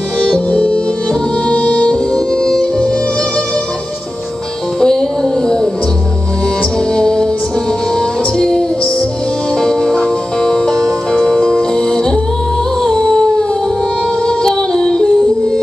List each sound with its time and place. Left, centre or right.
0.2 s music: left
2.1 s music: centre
4.7 s music: centre
6.9 s music: centre
12.9 s a sound: centre